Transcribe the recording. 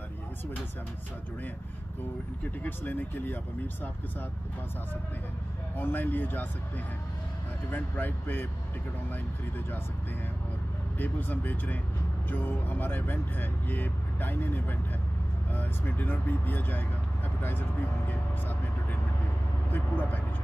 रही है, इस वजह से हम इसके साथ जुड़े हैं। तो इनके टिकट्स लेने के लिए आप अमीर साहब के साथ पास आ सकते हैं, ऑनलाइन लिए जा सकते हैं, इवेंट ब्राइट पे टिकट ऑनलाइन ख़रीदे जा सकते हैं और टेबल्स हम बेच रहे हैं। जो हमारा इवेंट है ये dine in event है, इसमें डिनर भी दिया जाएगा, एपेटाइज़र भी होंगे और साथ में एंटरटेनमेंट भी होगा, तो एक पूरा पैकेज है।